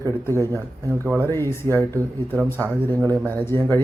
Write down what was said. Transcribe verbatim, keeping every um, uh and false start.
എടുത്തു കഴിഞ്ഞാൽ നിങ്ങൾക്ക് വളരെ ഈസി ആയിട്ട് ഇത്തരം സാഹചര്യങ്ങളെ മാനേജ് ചെയ്യാൻ കഴിയും.